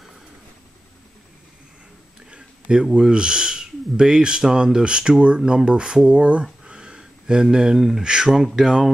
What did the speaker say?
It was based on the Stuart number 4 and then shrunk down.